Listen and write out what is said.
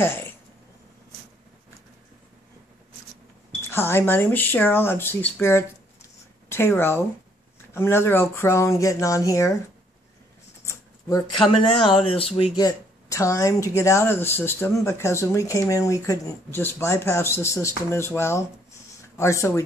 Okay. Hi, my name is Cheryl. I'm SeaSpirit Tarot. I'm another old crone getting on here. We're coming out as we get time to get out of the system, because when we came in, we couldn't just bypass the system as well, or so we